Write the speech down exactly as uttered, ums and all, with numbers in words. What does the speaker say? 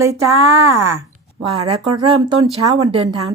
เลยจ้า ว่าแล้วก็เริ่มต้นเช้าวันเดินทาง